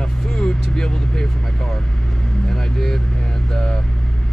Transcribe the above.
Food to be able to pay for my car, and I did, and.